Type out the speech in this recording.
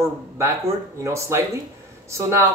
Backward, you know, slightly. So now